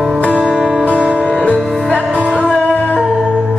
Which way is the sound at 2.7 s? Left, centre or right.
Left.